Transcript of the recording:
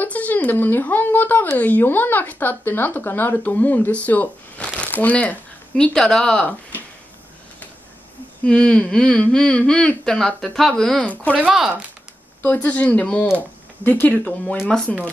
イツ人でも日本語多分読まなくたってなんとかなると思うんですよ。こうね、見たら、うんうんうんうんってなって、多分これはドイツ人でもできると思いますの。